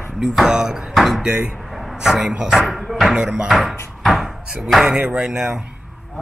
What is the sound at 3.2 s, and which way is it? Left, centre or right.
Speech, centre.